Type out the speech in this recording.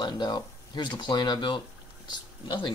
Flattened out. Here's the plane I built. It's nothing.